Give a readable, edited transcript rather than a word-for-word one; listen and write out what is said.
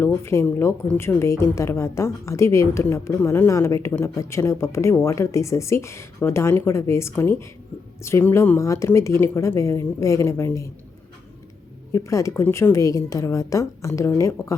లో ఫ్లేమ్లో కొంచెం వేగిన తర్వాత అది వేగుతున్నప్పుడు మనం నానబెట్టుకున్న పచ్చెనగపప్పుని వాటర్ తీసేసి దాన్ని కూడా వేసుకొని స్విమ్లో మాత్రమే దీన్ని కూడా వేగనివ్వండి. ఇప్పుడు అది కొంచెం వేగిన తర్వాత అందులోనే ఒక